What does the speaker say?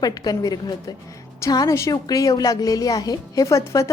पटकन विरघळतोय. छान अशी उकळी येऊ लागलेली आहे. हे फतफत.